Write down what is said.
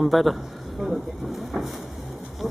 Better.